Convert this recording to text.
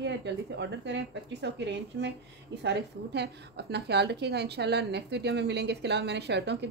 है, जल्दी से ऑर्डर करें। 2500 की रेंज में ये सारे सूट हैं। अपना ख्याल रखिएगा, इंशाल्लाह नेक्स्ट वीडियो में मिलेंगे। इसके अलावा मैंने शर्टों के।